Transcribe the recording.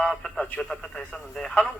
폈다 쥐었다 폈다 했었는데 한옥.